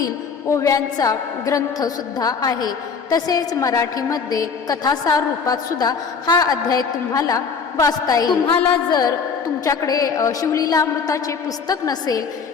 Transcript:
ओव्यांचा ग्रंथसुद्धा आहे. तसेच मराठीमध्ये कथासार रूपात सुद्धा हा अध्याय तुम्हाला वाचता येईल. तुम्हाला जर तुमच्याकडे शिवलीलामृताचे पुस्तक नसेल.